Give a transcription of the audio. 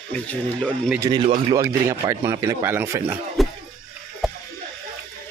Medyo niluwag-luwag diri nga part, mga pinagpalang friend, ah.